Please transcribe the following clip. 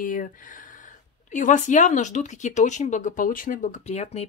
И вас явно ждут какие-то очень благополучные, благоприятные